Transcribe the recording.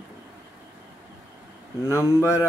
Number.